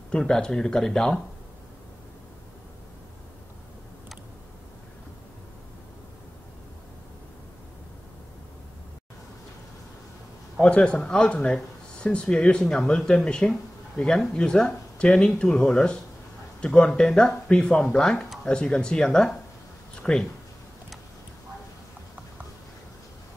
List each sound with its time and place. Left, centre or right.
0.1 s speech: centre
10.6 s speech: centre